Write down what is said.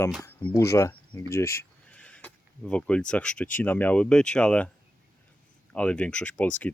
Tam burze gdzieś w okolicach Szczecina miały być, ale większość Polski.